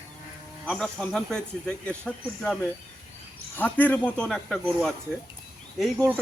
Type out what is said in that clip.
আমরা সন্ধান পেয়েছি যে এরশাদপুর গ্রামে হাতির মতন একটা গরু আছে। এই গরুটা।